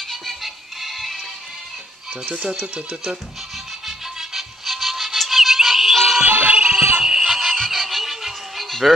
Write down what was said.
Da, da, da, da, da, da, da. Very.